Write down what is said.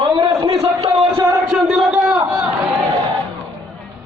काँग्रेसनी 70 वर्ष आरक्षण दिलं का?